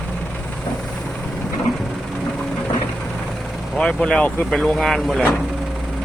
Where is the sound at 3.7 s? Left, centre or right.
Centre.